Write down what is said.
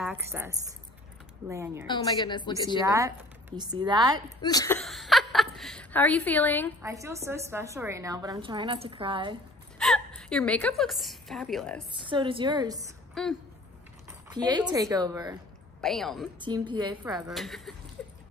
Access lanyards. Oh my goodness, look at you. That? You see that? How are you feeling? I feel so special right now, but I'm trying not to cry. Your makeup looks fabulous. So does yours. PA takeover. Bam. Team PA forever.